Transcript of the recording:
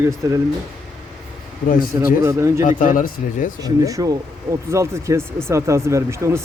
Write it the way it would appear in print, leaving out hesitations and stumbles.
Gösterelim mi? Burayı sileceğiz. Mesela burada öncelikle Hataları sileceğiz. Önce. Şimdi şu 36 kez ısı hatası vermişti. Onu.